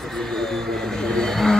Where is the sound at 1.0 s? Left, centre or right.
Centre.